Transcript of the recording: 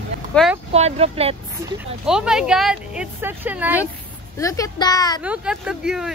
We're quadruplets. Oh my God, it's such a nice. Look at that. Look at the view.